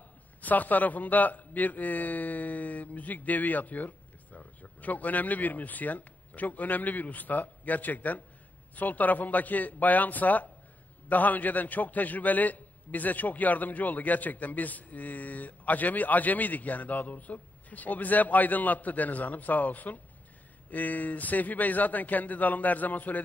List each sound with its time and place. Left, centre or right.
0.4 s a man's voice: left